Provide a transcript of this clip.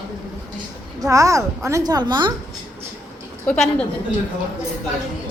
ঝাল, অনেক ঝাল মা। ওই পানিটা দে।